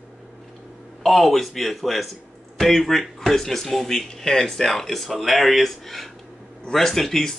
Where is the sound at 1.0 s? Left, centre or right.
Centre.